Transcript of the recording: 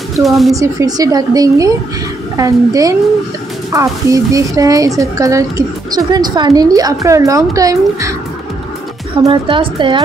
तो हम इसे फिर से ढक देंगे एंड then आप ये देख रहे हैं इसका कलर कितना। So friends, finally after a long time हमारा ताश तैयार।